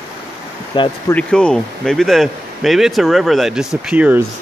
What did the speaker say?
That's pretty cool. Maybe it's a river that disappears.